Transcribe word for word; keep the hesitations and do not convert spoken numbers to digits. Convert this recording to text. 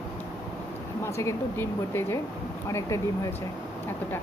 মাছে কিন্তু ডিম ভর্তি, যে অনেকটা ডিম হয়েছে এতটা।